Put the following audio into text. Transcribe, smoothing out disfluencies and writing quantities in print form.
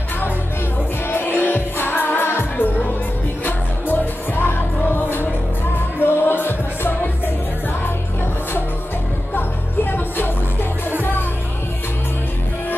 I will be okay, I know, because of what I know, I know. My soul will stay alive, yeah, my soul will stay alive, yeah, my soul will stay alive.